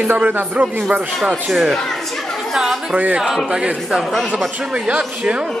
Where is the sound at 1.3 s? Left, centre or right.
Centre.